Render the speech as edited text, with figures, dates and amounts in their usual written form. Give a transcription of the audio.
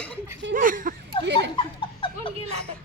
कोण गेला आता?